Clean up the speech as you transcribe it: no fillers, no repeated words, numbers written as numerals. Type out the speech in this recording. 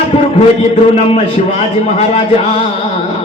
ಹೋಗಿದ್ರು ನಮ್ಮ ಶಿವಾಜಿ ಮಹಾರಾಜ.